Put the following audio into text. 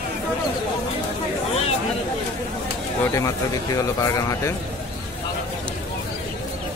গরুটি মাত্র বিক্রি হলো পাড়াগ্রাম হাটে।